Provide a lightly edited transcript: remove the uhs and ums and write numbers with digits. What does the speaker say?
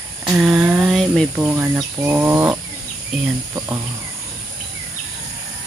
Ay, may bunga na po. Ayan po, oh.